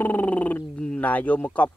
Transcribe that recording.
နၤယိမကီၢ်